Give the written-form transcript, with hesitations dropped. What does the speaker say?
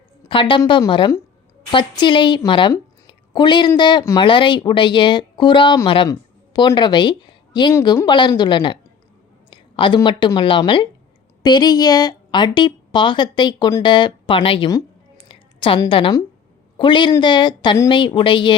கடம்ப மரம், பச்சிலை மரம், குளிர்ந்த மலரை உடைய குரா மரம் போன்றவை எங்கும் வளர்ந்துள்ளன. அது மட்டுமல்லாமல் பெரிய அடிப்பாகத்தை கொண்ட பனையும், சந்தனம், குளிர்ந்த தன்மை உடைய.